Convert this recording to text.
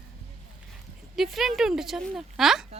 Different ಉಂಟು, ಚಂದ. ಹಾಂ.